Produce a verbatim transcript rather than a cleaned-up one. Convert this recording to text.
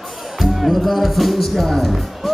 What about it for this guy?